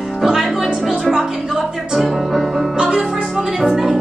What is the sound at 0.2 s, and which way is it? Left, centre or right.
Music, centre.